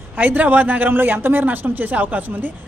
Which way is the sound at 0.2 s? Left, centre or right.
Right.